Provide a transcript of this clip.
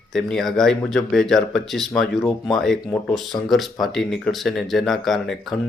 તેમની આગાહી મુજબ 2025માં યુરોપમાં એક મોટો સંઘર્ષ ફાટી નીકળશે ને જેના કારણે ખંડ.